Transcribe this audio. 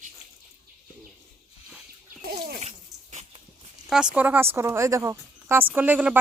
কাজ করো, কাজ করো, এই দেখো, কাজ করলে এগুলো।